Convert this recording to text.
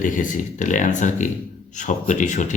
দেখেছি। তাহলে অ্যান্সার কি? সবকটি সঠিক।